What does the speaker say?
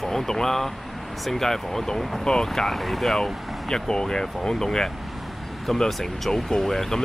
防空洞啦，星街嘅防空洞，不過隔離都有一個嘅防空洞嘅，咁就成組過嘅，咁。